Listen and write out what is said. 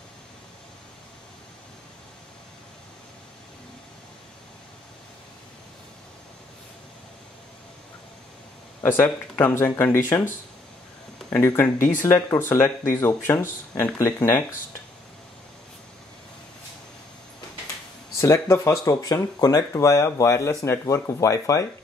Accept terms and conditions, and you can deselect or select these options and click next. Select the first option, connect via wireless network Wi-Fi.